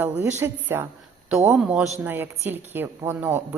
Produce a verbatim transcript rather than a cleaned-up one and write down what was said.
Залишиться, то можна, як тільки воно